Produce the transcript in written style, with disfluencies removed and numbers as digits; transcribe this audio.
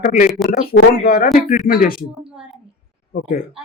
లేకుండా ఫోన్ ద్వారా నీకు ట్రీట్మెంట్ చేసింది. ఫోన్ ద్వారానే. ఓకే.